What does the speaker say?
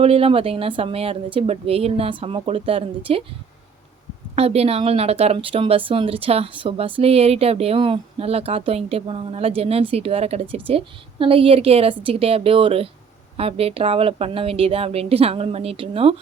வழியெல்லாம் பார்த்திங்கன்னா செம்மையாக இருந்துச்சு. பட் வெயில் தான் செம்ம கொளுத்தாக இருந்துச்சு. அப்படியே நாங்களும் நடக்க ஆரம்பிச்சிட்டோம். பஸ் வந்துருச்சா, ஸோ பஸ்ஸில் ஏறிட்டு அப்படியே நல்லா காற்று வாங்கிட்டே போனாங்க. நல்லா ஜன்னல் சீட்டு வேறு கிடச்சிருச்சு. நல்லா இயற்கையை ரசிச்சுக்கிட்டே அப்படியே ட்ராவலை பண்ண வேண்டியதான் அப்படின்ட்டு நாங்களும் பண்ணிகிட்டு இருந்தோம்.